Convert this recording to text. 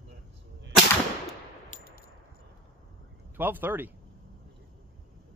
1230.